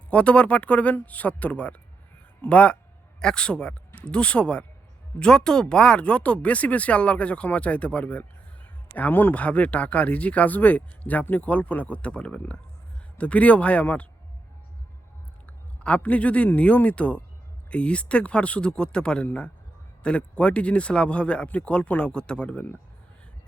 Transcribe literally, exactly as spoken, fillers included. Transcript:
কতবার পাঠ করবেন? সত্তর বার বা একশো বার, দুশো বার, যতবার যত বেশি বেশি আল্লাহর কাছে ক্ষমা চাইতে পারবেন, এমনভাবে টাকা রিজিক আসবে যে আপনি কল্পনা করতে পারবেন না। তো প্রিয় ভাই আমার, আপনি যদি নিয়মিত এই ইস্তেগফার শুধু করতে পারেন না, তাহলে কয়টি জিনিস লাভ হবে আপনি কল্পনাও করতে পারবেন না।